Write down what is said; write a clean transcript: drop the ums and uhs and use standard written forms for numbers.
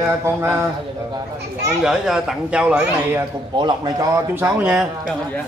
Con gửi tặng trao lại cái này cục bộ lọc này cho chú Sáu nha.